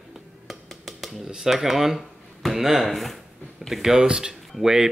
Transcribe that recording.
Here's the second one. And then with the Ghost Whey